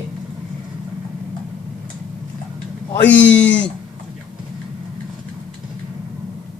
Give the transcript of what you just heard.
Ay.